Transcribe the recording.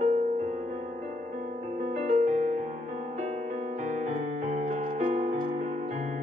(no speech)